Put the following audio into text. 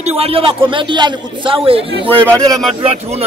Waliyo bakomediyani ku kisaawe eri. Gwe balera Madrat uno.